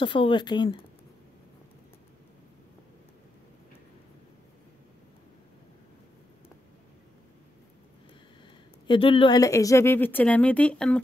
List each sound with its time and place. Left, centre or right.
0.0 s speech: centre
8.8 s speech: centre